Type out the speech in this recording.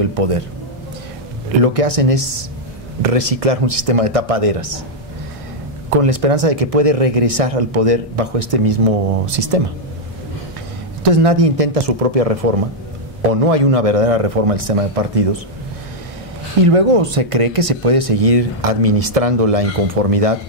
El poder. Lo que hacen es reciclar un sistema de tapaderas con la esperanza de que puede regresar al poder bajo este mismo sistema. Entonces nadie intenta su propia reforma, o no hay una verdadera reforma del sistema de partidos, y luego se cree que se puede seguir administrando la inconformidad.